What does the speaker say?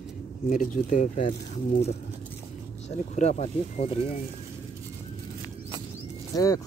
मेरे जूते पे पैर मुँह रखा। साले खुरापाती खोद रही है। ए।